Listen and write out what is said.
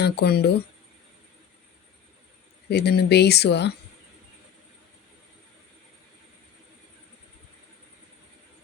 ಹಾಕ್ಕೊಂಡು ಇದನ್ನು ಬೇಯಿಸುವ.